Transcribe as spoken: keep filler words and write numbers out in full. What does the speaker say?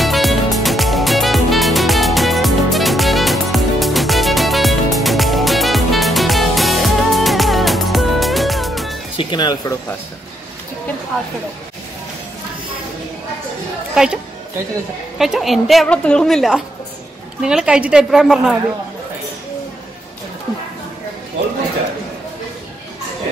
Chicken Alfredo pasta. Chicken Alfredo കഴിച്ചോ കഴിച്ചോ? എന്റെ അവിടെ തീർന്നില്ല. നിങ്ങൾ കഴിച്ചിട്ട് അഭിപ്രായം പറഞ്ഞാൽ മതി.